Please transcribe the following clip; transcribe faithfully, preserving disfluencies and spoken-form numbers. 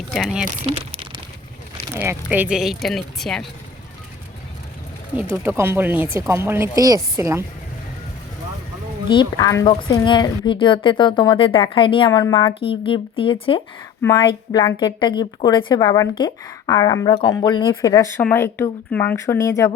এটা নিয়েছি, এই একটা, এই যে এইটা নিচ্ছি, আর এই দুটো কম্বল নিয়েছি। কম্বল নিতেই এসেছিলাম। গিফট আনবক্সিংয়ের ভিডিওতে তো তোমাদের দেখায়নি আমার মা কি গিফট দিয়েছে। মা এই ব্ল্যাঙ্কেটটা গিফট করেছে বাবানকে। আর আমরা কম্বল নিয়ে ফেরার সময় একটু মাংস নিয়ে যাব।